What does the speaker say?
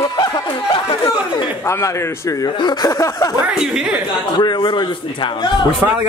I'm not here to shoot you. Why are you here? We're literally just in town. We finally got.